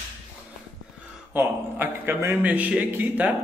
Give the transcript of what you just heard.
Ó, acabei de mexer aqui, tá?